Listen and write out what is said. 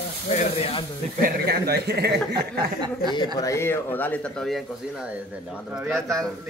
Perreando. Perreando ahí. Y por ahí Odali está todavía en cocina, desde lavando los trastes.